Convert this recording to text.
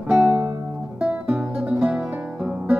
(no speech)